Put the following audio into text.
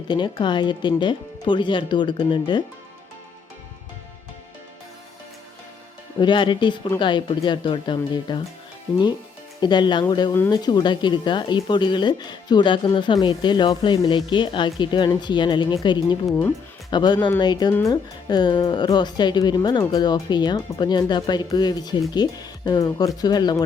ഇതിന് കായത്തിന്റെ പൊടി ചേർത്ത് കൊടുക്കുന്നുണ്ട്. ഒരു അര ടീസ്പൂൺ കായപ്പൊടി ചേർത്ത് കൊടുത്താൽ മതി കേട്ടോ. ഇനി ഇതെല്ലാം കൂടെ ഒന്ന് ചൂടാക്കി എടുക്കുക. ഈ പൊടികൾ ചൂടാക്കുന്ന സമയത്ത് ലോ ഫ്ലെയിമിലേക്ക് ആക്കിയിട്ട് വേണം ചെയ്യാൻ, അല്ലെങ്കിൽ കരിഞ്ഞു പോവും. അപ്പോൾ അത് നന്നായിട്ടൊന്ന് റോസ്റ്റായിട്ട് വരുമ്പോൾ നമുക്കത് ഓഫ് ചെയ്യാം. അപ്പോൾ ഞാൻ എന്താ പരിപ്പ് വേവിച്ചതിലേക്ക് കുറച്ച് വെള്ളം.